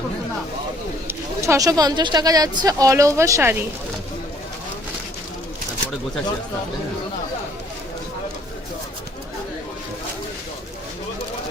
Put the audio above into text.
650 টাকা যাচ্ছে all over sari. তারপরে গোছাচ্ছি আস্তে আস্তে, হ্যাঁ।